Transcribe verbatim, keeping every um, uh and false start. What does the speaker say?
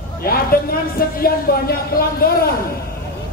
Ya, dengan sekian banyak pelanggaran.